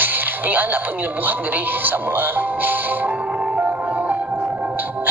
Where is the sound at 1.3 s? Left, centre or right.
Right.